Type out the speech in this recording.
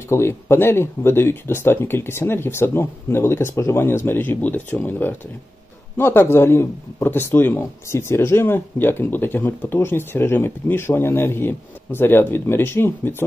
Коли панелі видають достатню кількість енергії, все одно невелике споживання з мережі буде в цьому інверторі. Ну а так взагалі протестуємо всі ці режими, як він буде тягнути потужність, режими підмішування енергії, заряд від мережі, від